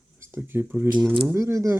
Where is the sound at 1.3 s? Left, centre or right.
Right.